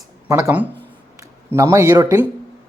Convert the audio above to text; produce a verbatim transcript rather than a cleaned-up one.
வணக்கம். நம்ம ஈரோட்டில்.